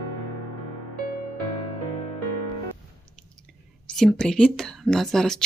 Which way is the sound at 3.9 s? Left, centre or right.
Centre.